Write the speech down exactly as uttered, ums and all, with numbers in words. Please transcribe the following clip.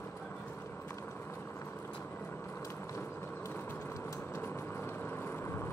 (no speech)